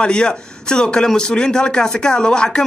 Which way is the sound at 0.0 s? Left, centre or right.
Left.